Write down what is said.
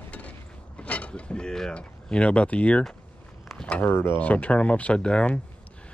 Yeah. You know about the year? I heard. So turn them upside down.